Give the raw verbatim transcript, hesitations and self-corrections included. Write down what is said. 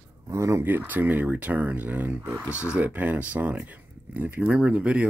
Well, I don't get too many returns in, but this is that Panasonic. And if you remember in the video